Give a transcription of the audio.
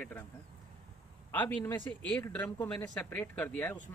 Drum है। अब इनमें से एक ड्रम को मैंने सेपरेट कर दिया है, उसमें।